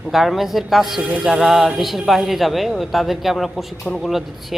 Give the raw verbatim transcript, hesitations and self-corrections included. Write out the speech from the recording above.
গার্মেন্টসের কাজ শিখে যারা দেশের বাইরে যাবে, তাদেরকে আমরা প্রশিক্ষণগুলো দিচ্ছি।